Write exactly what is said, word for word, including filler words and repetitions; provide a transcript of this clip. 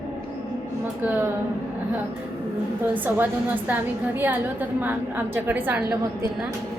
मग अ, दोन सव्वा दोन वाजता आम्ही घरी आलो, तर मग आमच्याकडेच आणलं मग त्यांना.